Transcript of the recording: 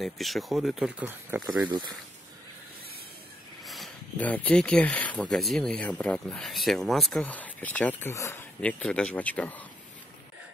Пешеходы только, которые идут до аптеки, магазины и обратно. Все в масках, в перчатках, некоторые даже в очках.